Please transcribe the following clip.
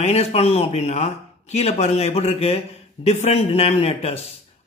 Minus பண்ணணும் அப்படின்னா கீழே பாருங்கள் எப்படி இருக்குது, டிஃப்ரெண்ட் டினாமினேட்டர்ஸ்.